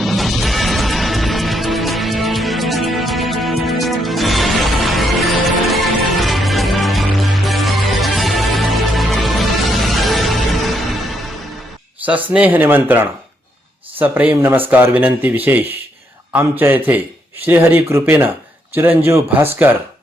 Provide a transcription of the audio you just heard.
सस्नेह निमंत्रण, सप्रेम नमस्कार, विनंती विशेष. आमच्या येथे श्रीहरी कृपेनं चिरंजीव भास्कर.